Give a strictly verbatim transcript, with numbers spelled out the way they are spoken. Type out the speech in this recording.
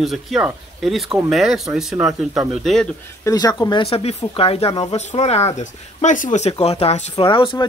Aqui, ó, eles começam, esse nó aqui onde tá o meu dedo, ele já começa a bifurcar e dar novas floradas. Mas se você corta a haste floral, você vai